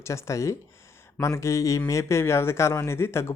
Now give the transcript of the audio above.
వచ్చేస్తాయి. మనకి ఈ మేపే వ్యవధి కాలం అనేది తగ్గు.